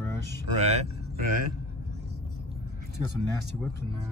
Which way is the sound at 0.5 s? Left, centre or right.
Centre.